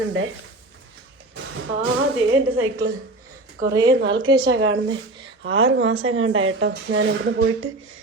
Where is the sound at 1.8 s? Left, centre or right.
Right.